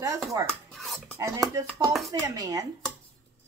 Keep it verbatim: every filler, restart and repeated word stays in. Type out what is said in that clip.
Does work. And then just fold them in.